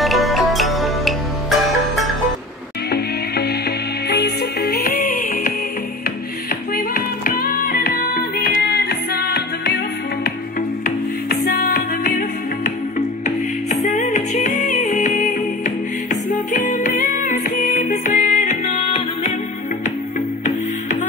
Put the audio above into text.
I used to believe we were burning on the edge of something beautiful, something beautiful. Still in a tree, smoking mirrors keep us waiting on a miracle.